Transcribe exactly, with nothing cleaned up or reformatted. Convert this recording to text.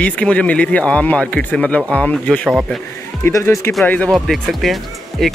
बीस की मुझे मिली थी आम मार्केट से, मतलब आम जो शॉप है। इधर जो इसकी प्राइस है वो आप देख सकते हैं, एक।